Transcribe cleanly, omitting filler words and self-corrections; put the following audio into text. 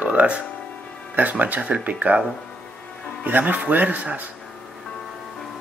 Todas las manchas del pecado y dame fuerzas.